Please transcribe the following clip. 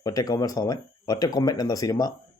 ഒറ്റക്കൊമ്പൻ സോമൻ, ഒറ്റക്കൊമ്പൻ എന്ന സിനിമ.